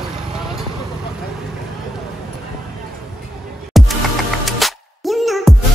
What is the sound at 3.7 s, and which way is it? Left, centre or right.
Music, centre.